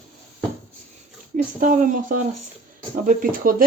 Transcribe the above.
І ставимо зараз, аби підходило.